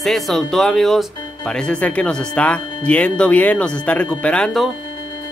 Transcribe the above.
Se soltó, amigos. Parece ser que nos está yendo bien, nos está recuperando.